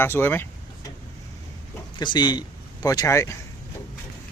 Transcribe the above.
สวยไหม ก็สีพอใช้